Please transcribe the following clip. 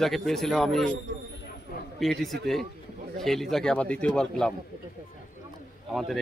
লিজাকে পেয়েছিলাম আমি পিএটিসিতে, সেই লিজাকে আবার দ্বিতীয়বার পেলাম আমাদের।